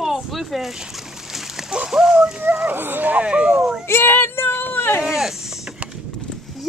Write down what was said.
Oh, bluefish. Oh, yeah! Hey. Yeah, no way! Yes!